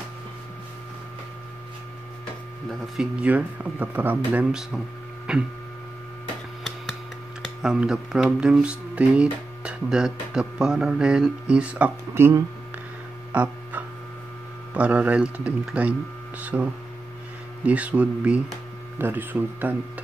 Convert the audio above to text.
The figure of the problem. So the problem state that the parallel is acting up parallel to the incline. So this would be the resultant.